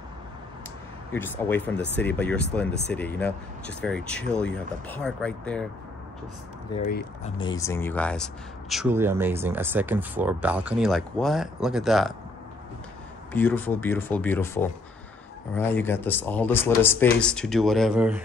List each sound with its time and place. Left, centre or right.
1.1 s speech: centre
6.7 s speech: left
7.3 s speech: centre
13.3 s speech: centre